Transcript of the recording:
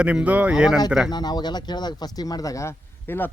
ನಿಮ್ಮದು ಏನಂತೀರ? ನಾನು ಅವಾಗೆಲ್ಲ ಕೇಳಿದಾಗ, ಫಸ್ಟಿಗೆ ಮಾಡಿದಾಗ ಇಲ್ಲ.